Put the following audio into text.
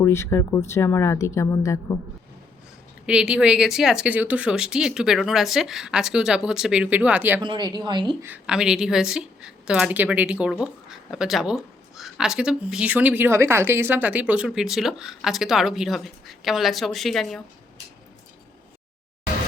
পরিষ্কার করছে আমার আদি, কেমন দেখো। রেডি হয়ে গেছি। আজকে যেহেতু ষষ্ঠী, একটু বেরোনোর আছে। আজকেও যাবো হচ্ছে বেরু পেরু। আদি এখনও রেডি হয়নি, আমি রেডি হয়েছি, তো আদিকে এবার রেডি করবো, তারপর যাবো। আজকে তো ভীষণই ভিড় হবে, কালকে গেছিলাম তাতেই প্রচুর ভিড় ছিল, আজকে তো আরও ভিড় হবে। কেমন লাগছে অবশ্যই জানিও।